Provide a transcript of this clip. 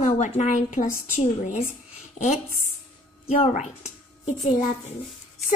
Know what 9 plus 2 is. You're right, it's 11.